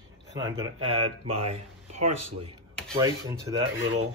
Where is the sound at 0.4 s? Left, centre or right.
Centre.